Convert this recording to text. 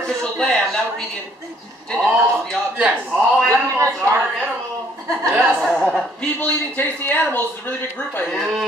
Artificial lamb, that would be the intended purpose of the object. Yes. All animals are edible. Yes. People eating tasty animals is a really big group, I hear.